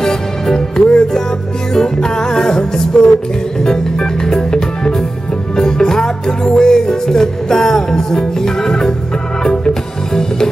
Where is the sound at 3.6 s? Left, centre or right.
Centre.